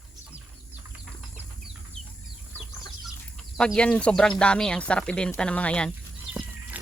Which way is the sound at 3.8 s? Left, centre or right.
Centre.